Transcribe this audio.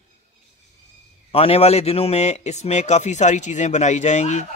आने वाले दिनों में इसमें काफ़ी सारी चीज़ें बनाई जाएंगी।